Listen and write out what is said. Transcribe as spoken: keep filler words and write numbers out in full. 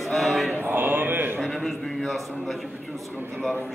Amin. Günümüz dünyasındaki bütün sıkıntıları,